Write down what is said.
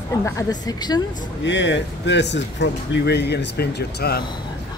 In the other sections? Yeah, this is probably where you're going to spend your time.